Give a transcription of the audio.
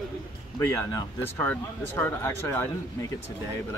But yeah, no, this card, actually, I didn't make it today, but